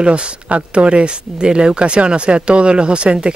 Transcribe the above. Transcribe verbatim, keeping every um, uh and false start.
Los actores de la educación, o sea, todos los docentes.